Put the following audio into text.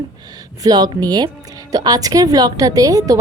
Vlog নিয়ে। তো আজকের ভ্লগটাতে।